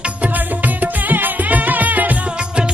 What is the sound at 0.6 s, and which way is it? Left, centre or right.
Music, right.